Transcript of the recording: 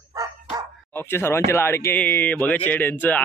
ब्लॉगचे सर्वांचे लाडके भगत शेठ यांचं.